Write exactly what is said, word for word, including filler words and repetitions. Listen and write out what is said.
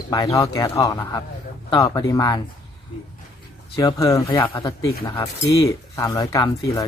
ปลายท่อแก๊สออกนะครับ ต่อปริมาณ เชื้อเพลิงขยะพลาสติกนะครับ ที่ สามร้อย กรัม สี่ร้อย